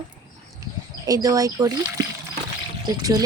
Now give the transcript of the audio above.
এই দোয়াই করি। তো চলে।